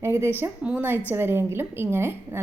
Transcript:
ഏകദേശം 3 ആഴ്ച വരെയെങ്കിലും ഇങ്ങനെ.